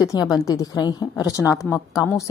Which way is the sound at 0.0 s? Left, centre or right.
Centre.